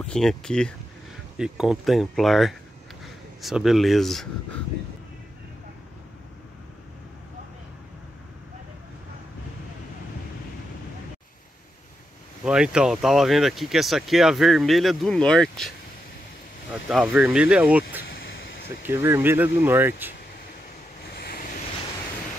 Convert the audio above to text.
Pouquinho aqui e contemplar essa beleza. Bom, então, eu tava vendo aqui que essa aqui é a vermelha do norte. A vermelha é outra. Essa aqui é vermelha do norte.